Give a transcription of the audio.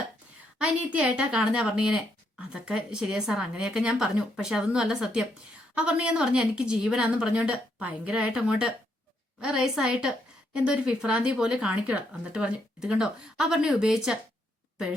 അനിയത്തിയായിട്ടാ കാണുന്ന അപർണിയനെ. അതൊക്കെ ശരിയാ സാർ, അങ്ങനെയൊക്കെ ഞാൻ പറഞ്ഞു, പക്ഷെ അതൊന്നും അല്ല സത്യം. അപർണിയെന്ന് പറഞ്ഞാൽ എനിക്ക് ജീവനാന്നും പറഞ്ഞുകൊണ്ട് ഭയങ്കരമായിട്ട് അങ്ങോട്ട് റേസായിട്ട് എന്തോ ഒരു വിഭ്രാന്തി പോലെ കാണിക്കുക. എന്നിട്ട് പറഞ്ഞു, ഇത് കണ്ടോ, അപർണ ഉപയോഗിച്ച.